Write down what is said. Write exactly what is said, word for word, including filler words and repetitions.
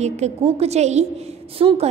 કે કૂક છે એ શું કરે.